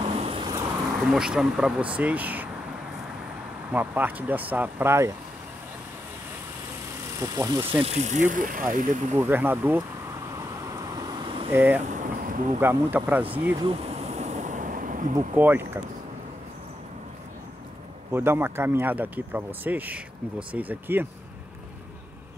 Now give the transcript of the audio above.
Estou mostrando para vocês uma parte dessa praia. Conforme eu sempre digo, a Ilha do Governador é um lugar muito aprazível e bucólica. Vou dar uma caminhada aqui para vocês, com vocês aqui.